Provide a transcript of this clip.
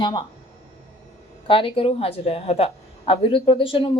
કાર્યકરો હાજર રહ્યા હતા. આ વિરોધ પ્રદર્શનનો.